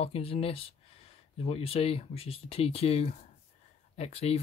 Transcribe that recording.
Markings in this is what you see, which is the TQ XEV.